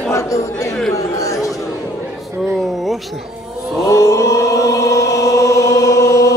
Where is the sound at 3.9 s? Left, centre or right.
Left.